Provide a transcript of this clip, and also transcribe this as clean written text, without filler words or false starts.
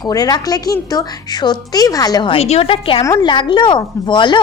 করে রাখলে কিন্তু সত্যিই ভালো হয়। ভিডিওটা কেমন লাগলো বলো?